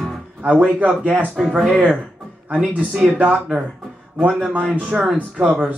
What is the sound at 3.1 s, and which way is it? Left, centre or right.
Speech, right.